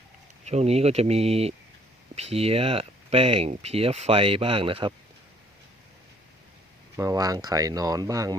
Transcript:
ช่วงนี้ก็จะมี เพี้ยแป้งเพี้ยไฟบ้างนะครับ มาวางไข่นอนบ้าง